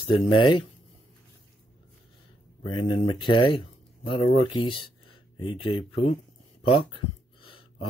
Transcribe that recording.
Dustin May, Brandon McKay, a lot of rookies. AJ Puk.